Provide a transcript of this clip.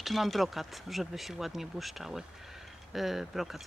Czy mam brokat, żeby się ładnie błyszczały. Brokat.